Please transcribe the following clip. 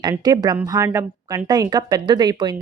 అంటే బ్రహ్మాండం కంటే ఇంకా పెద్దదైపోయింది.